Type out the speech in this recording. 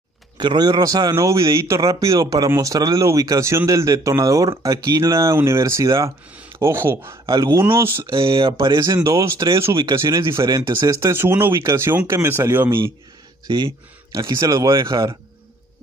Qué rollo, raza, nuevo videíto rápido para mostrarles la ubicación del detonador aquí en la universidad. Ojo, algunos aparecen dos, tres ubicaciones diferentes. Esta es una ubicación que me salió a mí, ¿sí? Aquí se las voy a dejar.